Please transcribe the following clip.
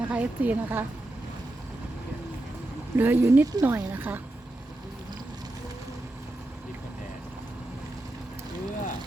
นะคะ FC นะคะ เหลืออยู่นิดหน่อยนะคะ เพื่อ